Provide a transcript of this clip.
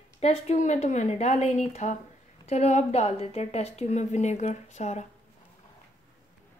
Test tube में तो मैंने डाला ही नहीं था। चलो अब डाल देते हैं टेस्ट ट्यूब में विनेगर सारा।